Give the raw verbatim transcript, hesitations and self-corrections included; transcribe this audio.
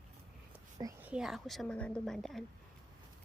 Nahihiya ako sa mga dumadaan.